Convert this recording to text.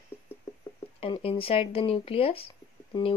And inside the nucleus,